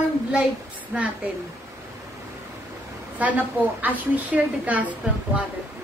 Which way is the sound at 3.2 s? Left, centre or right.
Right.